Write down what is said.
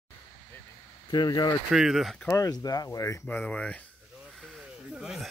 Okay, we got our tree. The car is that way, by the way.